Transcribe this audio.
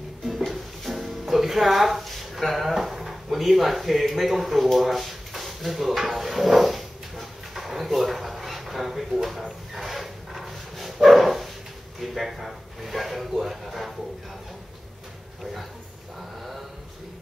สวัสดีครับ ครับ วันนี้มาเพลงไม่ต้องกลัวครับ ไม่ต้องกลัวครับ ไม่ต้องกลัวนะครับ ครับไม่กลัวครับ ครับ วินแบ็คครับ ไม่ต้องกลัวนะครับ ครับผม ครับผม เอาอย่าง สามสี่